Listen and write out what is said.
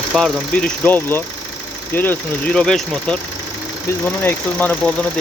Pardon, 1.3 Doblo. Görüyorsunuz Euro 5 motor. Biz bunun egzoz manifoldunu